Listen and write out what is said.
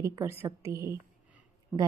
कर सकते हैं।